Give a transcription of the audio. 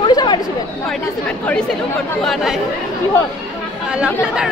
কৰিছা participate? Participate কৰিছিলোঁ, বাট পোৱা নাই। কিহত? Love letter.